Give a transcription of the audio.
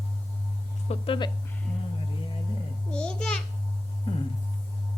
కొత్తదే. మరి అదే. నీదే.